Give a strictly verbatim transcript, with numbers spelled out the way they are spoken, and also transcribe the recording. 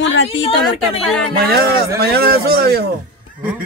Un ratito lo perdió. Mañana, mañana se suda, viejo.